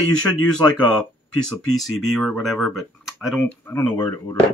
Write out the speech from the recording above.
You should use like a piece of PCB or whatever, but I don't know where to order it.